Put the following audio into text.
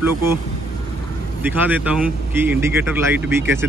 लोगों को दिखा देता हूँ कि इंडिकेटर लाइट भी कैसे।